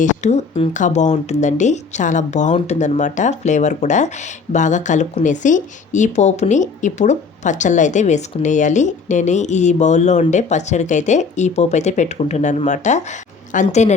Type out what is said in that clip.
Taste ఇంకా బాగుంటుందండి, చాలా బాగుంటుందన్నమాట. ఫ్లేవర్ కూడా బాగా కలుపుకునేసి ఈ పోపుని ఇప్పుడు పచ్చళ్ళు అయితే వేసుకునేయాలి. నేను ఈ బౌల్లో ఉండే పచ్చడికి అయితే ఈ పోపు అయితే పెట్టుకుంటున్నాను అనమాట. అంతేనండి.